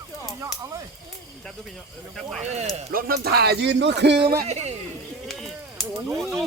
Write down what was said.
เอาเลย จับดูพี่จับใหม่ ลงน้ำถ่ายยืนด้วยคือไหม